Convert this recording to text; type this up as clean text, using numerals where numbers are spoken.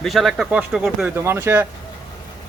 বিশাল একটা কষ্ট করতে হইতো মানুষে।